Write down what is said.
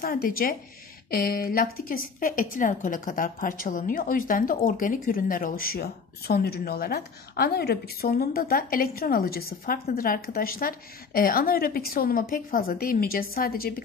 Sadece laktik asit ve etil alkole kadar parçalanıyor. O yüzden de organik ürünler oluşuyor son ürün olarak. Anaerobik solunumda da elektron alıcısı farklıdır arkadaşlar. Anaerobik solunuma pek fazla değinmeyeceğiz. Sadece bir